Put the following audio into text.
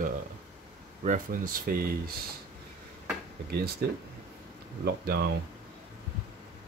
The reference face against it, lock down.